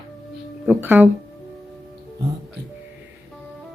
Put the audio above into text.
তো খাও। ওকে।